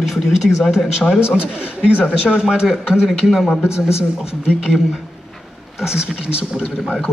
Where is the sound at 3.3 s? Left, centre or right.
Centre.